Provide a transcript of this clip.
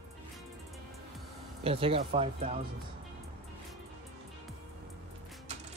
Gonna take out 5 thousandths.